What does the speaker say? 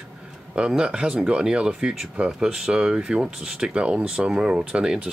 That hasn't got any other future purpose, so if you want to stick that on somewhere or turn it into